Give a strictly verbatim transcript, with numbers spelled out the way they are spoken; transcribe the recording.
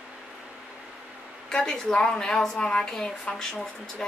Got these long nails on. I can't even function with them today.